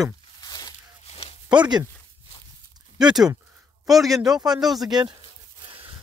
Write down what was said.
Forgan! YouTube! Forgan, don't find those again.